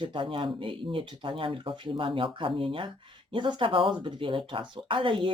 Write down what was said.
Czytaniami, nie czytaniami, tylko filmami o kamieniach, nie zostawało zbyt wiele czasu, ale.